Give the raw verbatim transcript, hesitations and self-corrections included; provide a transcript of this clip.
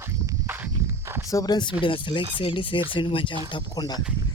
So friends, video నచ్చితే like చేయండి, share చేయండి, మన ఛానల్ తప్పకుండా.